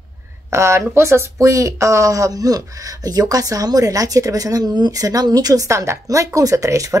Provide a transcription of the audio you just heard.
Nu poți să spui, nu, eu ca să am o relație trebuie să n-am niciun standard. Nu ai cum să trăiești fără.